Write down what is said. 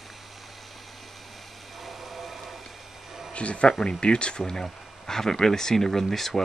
She's in fact running beautifully now. I haven't really seen her run this well.